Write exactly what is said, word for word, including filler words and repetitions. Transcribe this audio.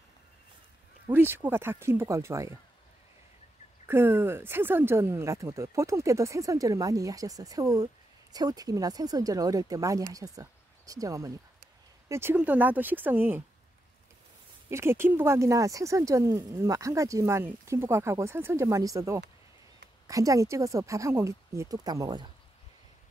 우리 식구가 다 김부각을 좋아해요. 그 생선전 같은 것도 보통 때도 생선전을 많이 하셨어. 새우, 새우튀김이나 생선전을 어릴 때 많이 하셨어. 친정어머니가. 지금도 나도 식성이 이렇게 김부각이나 생선전 한 가지만 김부각하고 생선전만 있어도 간장에 찍어서 밥 한 공기 뚝딱 먹어요.